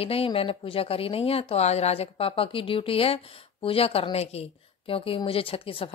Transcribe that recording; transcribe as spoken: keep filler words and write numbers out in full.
नहीं, मैंने पूजा करी नहीं है, तो आज राजा के पापा की ड्यूटी है पूजा करने की, क्योंकि मुझे छत की सफाई।